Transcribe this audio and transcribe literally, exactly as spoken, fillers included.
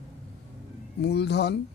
মূলধন।